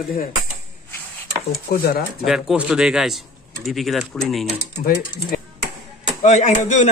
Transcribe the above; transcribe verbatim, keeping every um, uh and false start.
बिराद खस्थ' दे guys DP गिलास खुलिनायनि। ओमफ्राय ओइ आंनाव दोन।